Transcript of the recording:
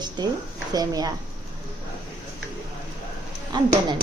సేమియా అంతేనండి.